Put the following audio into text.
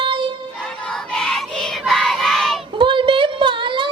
বলবে।